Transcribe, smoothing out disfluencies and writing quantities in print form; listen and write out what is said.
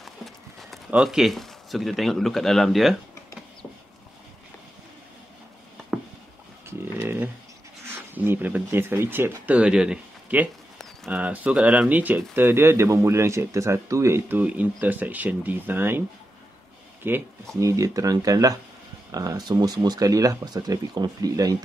Okey, so kita tengok dulu kat dalam dia. Okey. Ini paling penting sekali chapter dia ni. Okey. So kat dalam ni chapter dia, dia bermula dengan chapter 1 iaitu intersection design. Okey, kat sini dia terangkanlah semua-semua sekali lah pasal traffic conflict lah,